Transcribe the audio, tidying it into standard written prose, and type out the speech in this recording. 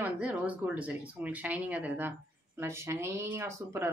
வந்து rose gold சரி. So உங்களுக்கு ஷைனிங்காக தெரியுதா? நல்லா ஷைனிங்காக சூப்பராக.